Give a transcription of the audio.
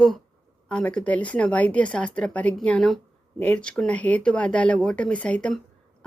ఆమెకు తెలిసిన వైద్య శాస్త్ర పరిజ్ఞానం, నేర్చుకున్న హేతువాదాల ఓటమి సైతం.